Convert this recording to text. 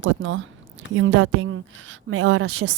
No? Yung dating may oras siya.